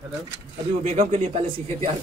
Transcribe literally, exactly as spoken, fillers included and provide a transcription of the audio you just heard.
अभी वो बेगम के लिए पहले सीखे तैयार।